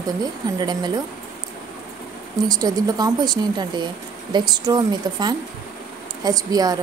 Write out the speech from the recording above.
ఉంటుంది 100 ml. Next దీంట్లో composition ఏంటంటే డెక్స్ట్రోమిథోఫాన్ HBr.